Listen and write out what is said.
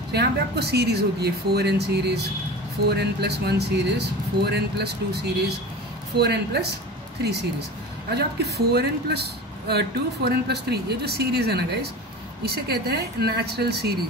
तो यहाँ पे आपको सीरीज होती है 4n series, 4n plus 1 series, 4n plus 2 series, 4n plus 3 series. और जो आपकी 4n plus 2, 4n plus 3 ये जो सीरीज़ है ना गाइस, इसे कहते हैं नेचुरल सीरीज।